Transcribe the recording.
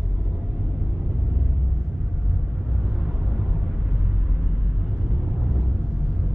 (no speech)